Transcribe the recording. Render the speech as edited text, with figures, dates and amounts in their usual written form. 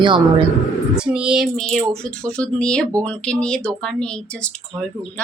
অমরা। নিয়ে মেয়ের ওষুধ ফষুধ নিয়ে বোনকে নিয়ে দোকানে এই জাস্ট ঘরে ঢুকলাম।